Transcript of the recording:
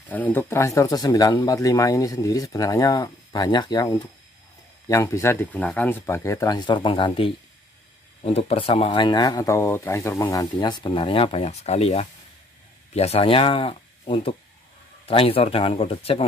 Dan untuk transistor C945 ini sendiri sebenarnya banyak ya untuk yang bisa digunakan sebagai transistor pengganti. Untuk persamaannya atau transistor penggantinya sebenarnya banyak sekali ya. Biasanya untuk transistor dengan kode C.